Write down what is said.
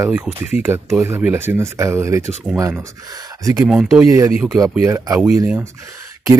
Y justifica todas esas violaciones a los derechos humanos. Así que Montoya ya dijo que va a apoyar a Williams. Quiere